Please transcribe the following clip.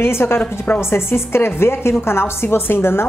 Isso eu quero pedir para você se inscrever aqui no canal se você ainda não